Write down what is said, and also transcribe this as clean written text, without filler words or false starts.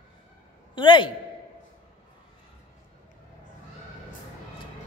Right.